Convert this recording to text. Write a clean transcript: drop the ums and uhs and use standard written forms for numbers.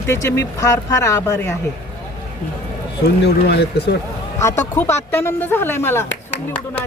त्याचे मी फार फार आभारी आहे. सून निवडून आलेत, कसं वाटतं? आता खूप अत्यानंद झालाय मला सून निवडून.